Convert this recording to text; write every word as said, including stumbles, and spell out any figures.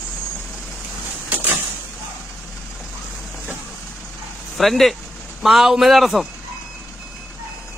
Front മാവുമേ തടസ്സം.